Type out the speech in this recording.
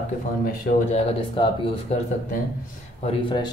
आपके फ़ोन में शो हो जाएगा, जिसका आप यूज़ कर सकते हैं। और रिफ्रेश।